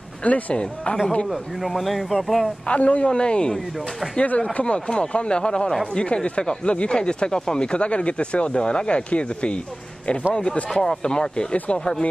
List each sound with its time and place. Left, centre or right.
0.2 s speech: left
1.6 s speech: centre
2.7 s speech: left
3.1 s speech: left
4.2 s speech: left
10.7 s speech: centre